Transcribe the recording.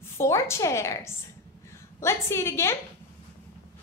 Four chairs. Let's see it again.